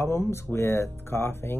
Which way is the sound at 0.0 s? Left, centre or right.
Left.